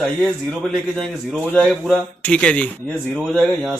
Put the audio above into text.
चाहिए जीरो पे लेके जाएंगे, जीरो हो जाएगा पूरा। ठीक है जी। ये जीरो हो जाएगा यहाँ।